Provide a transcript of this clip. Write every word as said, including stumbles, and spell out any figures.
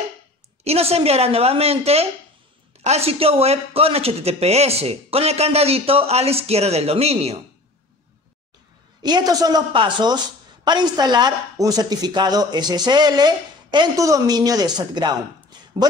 Y nos enviará nuevamente al sitio web con H T T P S, con el candadito a la izquierda del dominio. Y estos son los pasos para instalar un certificado S S L en tu dominio de SiteGround. Bueno,